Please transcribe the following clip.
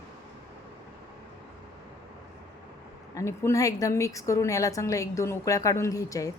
आणि पुन्हा एकदा मिक्स करून याला चांगलं 1-2 उकळ्या काढून घ्यायच्या आहेत.